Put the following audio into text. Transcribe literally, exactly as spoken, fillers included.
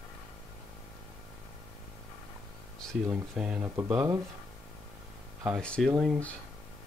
Ceiling fan up above, high ceilings.